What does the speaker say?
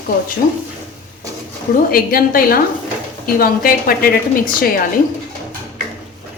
కోవచ్చు. ఇప్పుడు ఎగ్ అంతా ఇలా ఈ వంకాయకి పట్టేటట్టు మిక్స్ చేయాలి.